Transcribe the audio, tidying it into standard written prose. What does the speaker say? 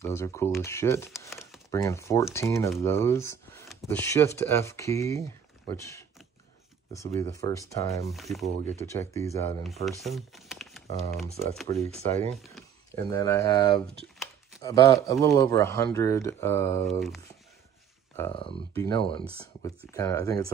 Those are cool as shit. Bringing 14 of those. The Shift F key, which this will be the first time people will get to check these out in person. So that's pretty exciting. And then I have about a little over 100 of Beanoans with kind of, I think it's